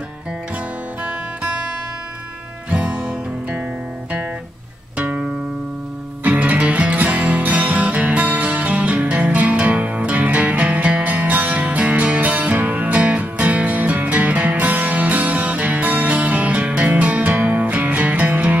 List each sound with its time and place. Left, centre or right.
2.7 s music: right
4.9 s music: right
6.2 s music: right